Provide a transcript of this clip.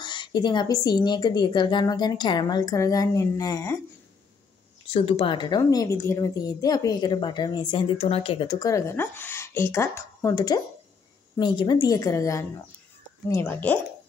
ඉතින් අපි සීනි එක දිය කරගන්නවා කියන්නේ කැරමල් කරගන්නේ නෑ. සුදු පාටටම මේ විදිහටම තියෙද්දි අපි ඒකට බටර් මේස හැඳි තුනක් එකතු කරගෙන ඒකත් හොඳට මේකෙම දිය කරගන්නවා. මේ වගේ.